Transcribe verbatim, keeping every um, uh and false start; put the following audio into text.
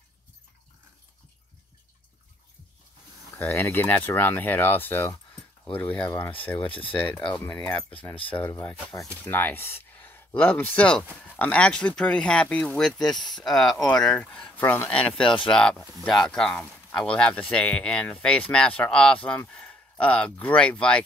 Okay, and again, that's around the head also. What do we have on it? Say, what's it say? Oh, Minneapolis, Minnesota, Viking Vikings. Nice. Love them. So, I'm actually pretty happy with this uh, order from N F L shop dot com. I will have to say, and the face masks are awesome. Uh, great Viking.